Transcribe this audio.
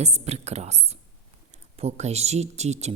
Без прикрас. Покажіть дітям.